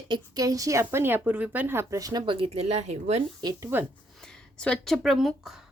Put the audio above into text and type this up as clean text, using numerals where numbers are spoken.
81. आपण यापूर्वी पण हा प्रश्न बघितलेला आहे. 181. स्वच्छ प्रमुख.